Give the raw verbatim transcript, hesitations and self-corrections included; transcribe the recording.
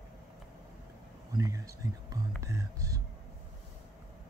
What do you guys think about that?